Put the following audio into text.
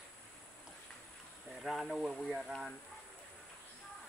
Rahno e wia rahn.